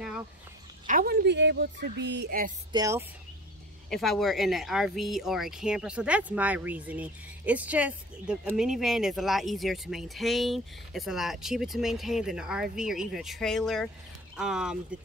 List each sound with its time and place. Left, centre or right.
0.8 s a woman's voice: right
2.7 s speech: centre
3.9 s speech: centre